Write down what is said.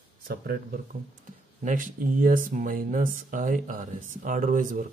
Separate ಬರ್ಕೊ. Next ES minus IRS, order wise.